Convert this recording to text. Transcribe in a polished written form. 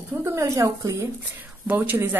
Do meu gel clear, vou utilizar.